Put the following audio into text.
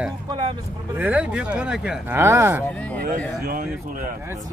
Qolamiz. Beray dehqon aka. Ha. Ziyoniga so'rayapti.